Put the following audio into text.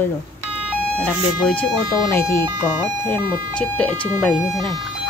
Rồi. Đặc biệt với chiếc ô tô này thì có thêm một chiếc kệ trưng bày như thế này.